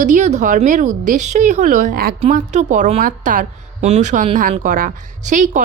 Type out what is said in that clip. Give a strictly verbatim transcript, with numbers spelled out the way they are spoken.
যদিও ধর্মের উদ্দেশ্যই হলো একমাত্র পরমাত্মার অনুসন্ধান করা, সেই।